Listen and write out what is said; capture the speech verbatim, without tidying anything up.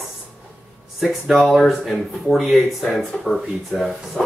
six dollars and forty-eight cents per pizza.